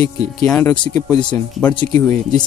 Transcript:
कि कियान रॉक्सी की पोजीशन बढ़ चुकी हुई है, जिस।